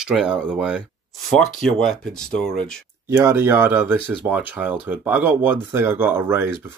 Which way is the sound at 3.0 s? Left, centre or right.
Centre.